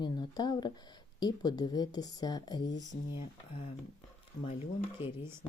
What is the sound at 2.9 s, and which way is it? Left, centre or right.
Speech, left.